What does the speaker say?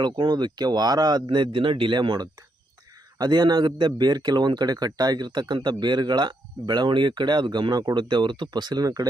ಎಳ್ಕೊಳೋದಕ್ಕೆ ವಾರ 15 ದಿನ ಡಿಲೇ ಮಾಡುತ್ತೆ. ಅದೇನಾಗುತ್ತೆ, ಬೇರು ಕೆಲವೊಂದು ಕಡೆ ಕಟ್ಟಾಗಿರ್ತಕ್ಕಂಥ ಬೇರುಗಳ ಬೆಳವಣಿಗೆ ಕಡೆ ಅದು ಗಮನ ಕೊಡುತ್ತೆ ಹೊರತು ಫಸಲಿನ ಕಡೆ.